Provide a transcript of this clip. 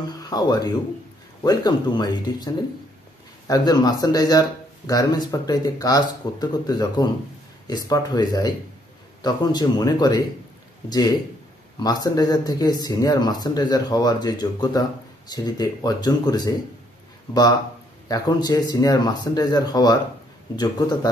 How are you? Welcome to my YouTube channel. একজন merchandiser garments ফ্যাক্টরিতে কাজ করতে করতে যখন এক্সপার্ট হয়ে যায়, তখন সে মনে করে যে মার্চেন্ডাইজার থেকে সিনিয়র মার্চেন্ডাইজার হওয়ার যে যোগ্যতা সেটিতে অর্জন করেছে বা এখন সে সিনিয়র মার্চেন্ডাইজার হওয়ার যোগ্যতা তার।